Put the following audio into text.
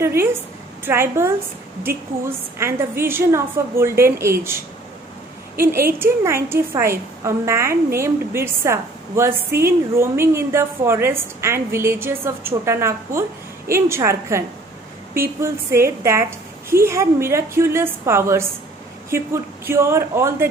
Is Tribals, Dikus and the Vision of a Golden Age. In 1895, a man named Birsa was seen roaming in the forest and villages of Chota Nagpur in Jharkhand. People said that he had miraculous powers. He could cure all the